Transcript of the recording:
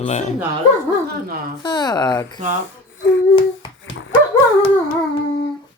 Syna, ale kochana. Tak. Tak.